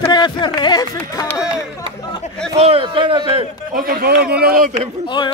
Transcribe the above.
3 FRF, cabrón. Oye, espérate. Oh, por favor, no lo voten. Oye.